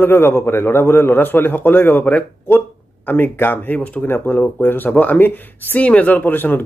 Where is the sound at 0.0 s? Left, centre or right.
Left.